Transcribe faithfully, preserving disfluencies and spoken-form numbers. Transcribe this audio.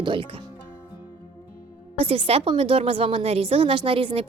Дольки. Ось і все, помідор ми з вами нарізали. Наш нарізаний.